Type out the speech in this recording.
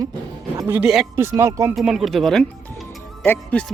আপনি যদি এক পিস মাল কম প্রমাণ করতে পারেন, এক পিস।